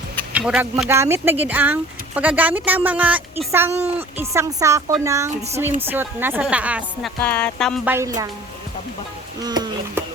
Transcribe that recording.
Murag magamit na gid ang pagagamit ng mga isang sako ng swimsuit nasa taas, nakatambay lang.